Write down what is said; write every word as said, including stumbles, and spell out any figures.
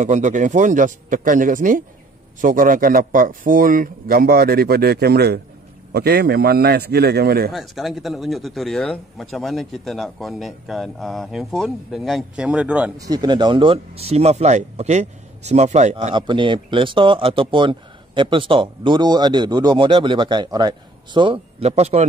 Control kat handphone, just tekan je kat sini. So korang akan dapat full gambar daripada kamera. Okay, memang nice gila kamera dia. Alright, sekarang kita nak tunjuk tutorial macam mana kita nak connectkan uh, handphone dengan kamera drone. Mesti kena download Cimafly. Okay, Cimafly, uh, apa ni, Play Store ataupun Apple Store. Dua-dua ada, dua-dua model boleh pakai. Alright. So, lepas korang